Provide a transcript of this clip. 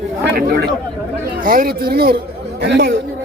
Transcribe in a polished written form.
1250.